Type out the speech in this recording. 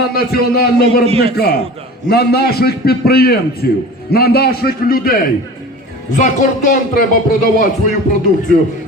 Національного виробника, на наших підприємців, на наших людей. За кордон треба продавати свою продукцію.